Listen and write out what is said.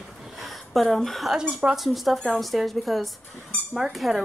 But I just brought some stuff downstairs because Mark had a